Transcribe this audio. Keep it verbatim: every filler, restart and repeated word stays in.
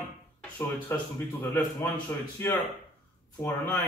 So it has to be to the left one, so it's here, four, nine.